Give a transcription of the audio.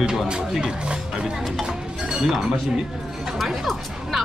좋아하는 거 튀김, 갈비튀김. 너는 안 맛있니? 맛있어. 나.